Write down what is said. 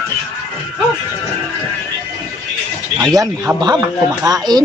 Ayan, habhab, kumakain.